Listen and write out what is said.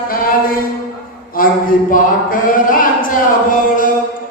खाली अंगी पाखरांच्या बळ.